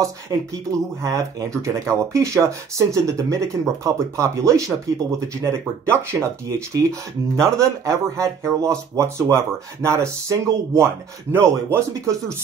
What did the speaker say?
In people who have androgenic alopecia, since in the Dominican Republic population of people with a genetic reduction of DHT, none of them ever had hair loss whatsoever. Not a single one. No, it wasn't because they're